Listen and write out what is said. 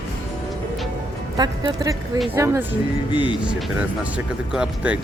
Tak, Piotrek, wyjeżdżamy z Oczywiście, teraz nas czeka tylko apteka.